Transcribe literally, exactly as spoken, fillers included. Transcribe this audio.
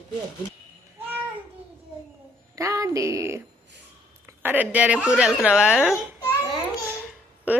రాండి. అరే రేపు ఊరు వెళ్తున్నావా?